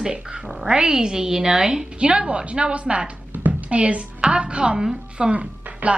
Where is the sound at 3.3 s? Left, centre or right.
Right.